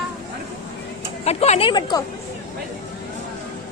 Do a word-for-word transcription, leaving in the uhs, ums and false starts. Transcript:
పట్టుకో, అన్నయ్య పట్టుకో.